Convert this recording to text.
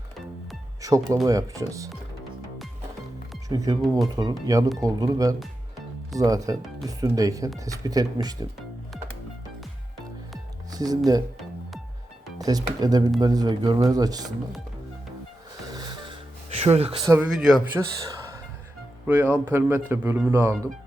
şoklama yapacağız. Çünkü bu motorun yanık olduğunu ben zaten üstündeyken tespit etmiştim. Sizin de tespit edebilmeniz ve görmeniz açısından şöyle kısa bir video yapacağız. Burayı ampermetre bölümünü aldım.